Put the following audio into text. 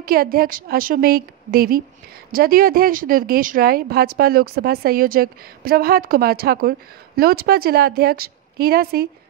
के अध्यक्ष अश्वमेघ देवी, जदयू अध्यक्ष दुर्गेश राय, भाजपा लोकसभा संयोजक प्रभात कुमार ठाकुर, लोजपा जिला अध्यक्ष हीरा सिंह,